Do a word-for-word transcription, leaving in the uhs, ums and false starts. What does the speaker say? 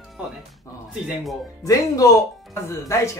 そうね。次全豪。全豪。まず大地。